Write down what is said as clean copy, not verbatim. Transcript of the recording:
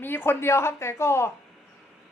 มีคนเดียวครับ แต่ก็